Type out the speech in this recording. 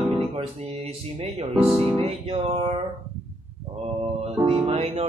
Family chords ni C major is C major, D minor,